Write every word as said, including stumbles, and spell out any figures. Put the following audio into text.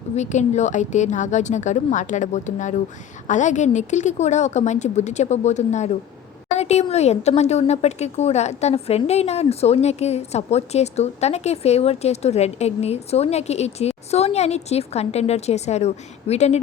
వీకెండ్లో అయితే నాగార్జున గారు మాట్లాడబోతున్నారు. అలాగే నిఖిల్కి కూడా ఒక మంచి బుద్ధి చెప్పబోతున్నారు. తన టీంలో ఎంతమంది ఉన్నప్పటికీ కూడా తన ఫ్రెండ్ అయిన సోనియాకి సపోర్ట్ చేస్తూ, తనకే ఫేవర్ చేస్తూ రెడ్ ఎగ్ని సోనియాకి ఇచ్చి సోనియాని చీఫ్ కంటెండర్ చేశారు. వీటన్నిటి.